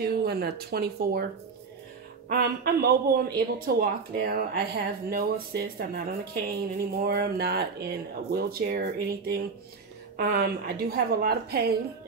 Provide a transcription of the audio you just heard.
And a 24. I'm mobile. I'm able to walk now. I have no assist. I'm not on a cane anymore. I'm not in a wheelchair or anything. I do have a lot of pain.